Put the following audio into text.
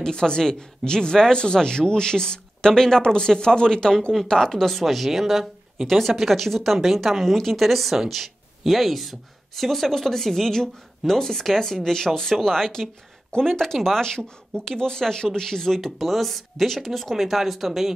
Fazer diversos ajustes. Também dá para você favoritar um contato da sua agenda. Então esse aplicativo também está muito interessante. E é isso. Se você gostou desse vídeo, não se esquece de deixar o seu like. Comenta aqui embaixo o que você achou do X8 Plus. Deixa aqui nos comentários também.